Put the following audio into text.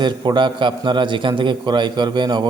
Product আপনারা যেখান থেকে ক্রয় করবেন।